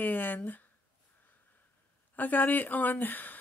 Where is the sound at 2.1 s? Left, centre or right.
Left.